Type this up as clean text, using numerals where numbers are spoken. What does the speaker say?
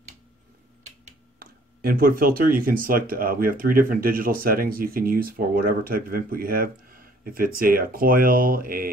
Input filter, you can select, we have three different digital settings you can use for whatever type of input you have. If it's a coil, a